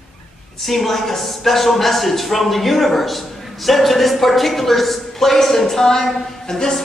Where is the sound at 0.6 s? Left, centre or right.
Centre.